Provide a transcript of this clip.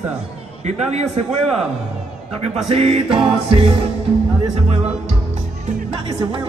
Que nadie se mueva. Dame un pasito así. Nadie se mueva. Nadie se mueva.